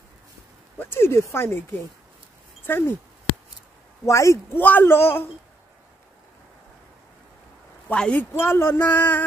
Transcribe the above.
Wetin you dey find again? Tell me. Wa i gualọ? Wa i gualọ na?